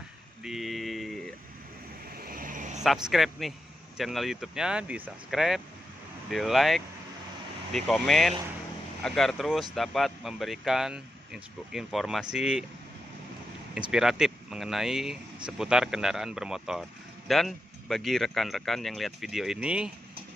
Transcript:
Di subscribe nih channel YouTube-nya, di subscribe, di like, di komen, agar terus dapat memberikan informasi inspiratif mengenai seputar kendaraan bermotor. Dan bagi rekan-rekan yang lihat video ini,